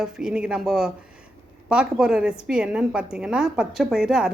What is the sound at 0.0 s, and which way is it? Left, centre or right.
A woman's voice, centre.